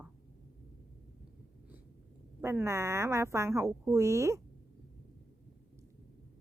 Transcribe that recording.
เปิ้นนะมาฟังเฮาคุย